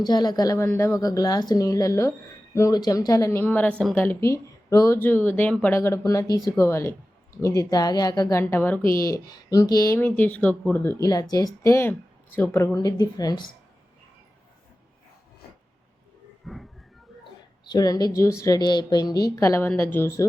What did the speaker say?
చెంచాల కలబంద ఒక గ్లాసు నీళ్ళల్లో 3 చెంచాల నిమ్మరసం కలిపి రోజు ఉదయం పడగడుపున తీసుకోవాలి. ఇది తాగాక గంట వరకు ఇంకేమీ తీసుకోకూడదు. ఇలా చేస్తే సూపర్గా ఉండిద్ది ఫ్రెండ్స్. చూడండి, జ్యూస్ రెడీ అయిపోయింది, కలబంద జ్యూసు.